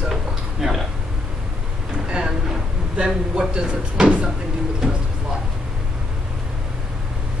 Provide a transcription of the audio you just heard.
Over. Yeah. And then what does a 20-something do with the rest of his life?